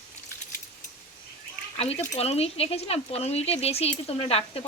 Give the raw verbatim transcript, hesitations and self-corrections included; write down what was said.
আমি তো পনেরো মিনিট রেখেছিলাম, পনেরো মিনিটের বেশি যদি তোমরা রাখতে।